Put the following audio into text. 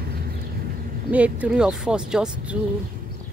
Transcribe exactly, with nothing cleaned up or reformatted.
May three of us just do.